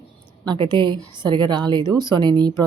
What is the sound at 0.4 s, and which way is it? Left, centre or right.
A woman's voice, centre.